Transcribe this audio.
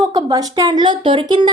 ఒక bus stand లో దొరికిందా.